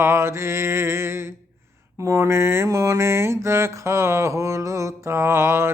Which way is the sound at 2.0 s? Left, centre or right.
Right.